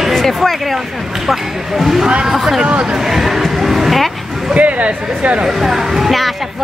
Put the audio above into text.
Se fue, creo. ¿Eh? ¿Qué era eso? ¿Qué se ganó? Nah, ya fue.